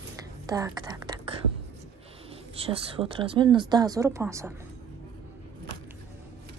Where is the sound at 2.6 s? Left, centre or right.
Centre.